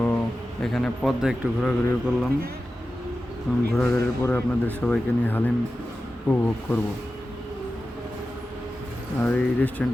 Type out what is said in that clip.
এখানে পদ্মা একটু ঘোরাঘুরিও করলাম এবং ঘোরাঘুরির পরে আপনাদের সবাইকে নিয়ে হালিম উপভোগ করব। আর এই রেস্টুরেন্ট।